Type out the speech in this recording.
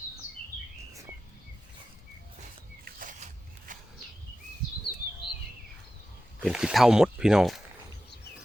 เป็นขี้เถ้าหมดพี่น้อง